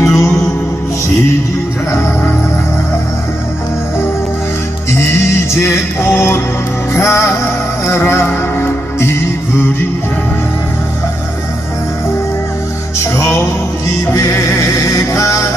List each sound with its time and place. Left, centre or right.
0.0 s music: left
1.9 s music: left
5.0 s music: left
13.0 s music: left